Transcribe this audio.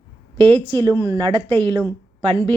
பேச்சிலும் நடத்தையிலும் பண்பிலும்.